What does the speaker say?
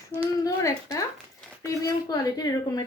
সুন্দর একটা প্রিমিয়াম কোয়ালিটির এরকম।